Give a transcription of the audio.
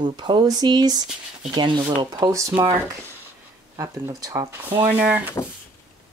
Blue Posies. Again, the little postmark up in the top corner.